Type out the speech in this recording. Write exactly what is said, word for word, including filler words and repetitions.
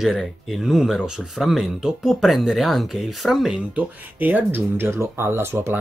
Il numero sul frammento, può prendere anche il frammento e aggiungerlo alla sua plancia.